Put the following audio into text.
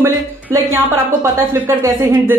मिले। लाइक यहाँ पर आपको पता है फ्लिपकार्ट कैसे हिंट।